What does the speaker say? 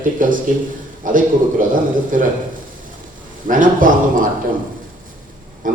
Practical skill அதை கொடுக்கிறதான் இந்த திறன். மனப்பாங்கு மாற்றம்.